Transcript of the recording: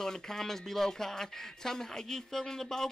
In the comments below, guys, tell me how you feeling about.